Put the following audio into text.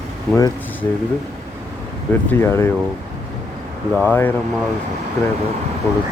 முயற்சி செய்து வெற்றி அடைவோம். இந்த 1000வது சப்ஸ்கிரைபர் கொடுத்து.